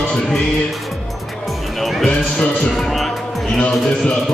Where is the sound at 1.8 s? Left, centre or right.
Centre.